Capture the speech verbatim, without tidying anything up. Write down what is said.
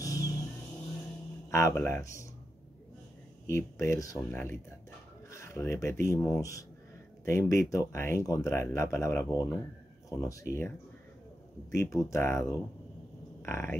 Hablas y personalidad. Repetimos, te invito a encontrar la palabra bono, conocía, diputado, hay.